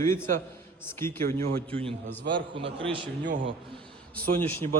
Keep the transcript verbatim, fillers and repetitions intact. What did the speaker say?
Дивіться, скільки у нього тюнінга. Зверху на криші в нього сонячні.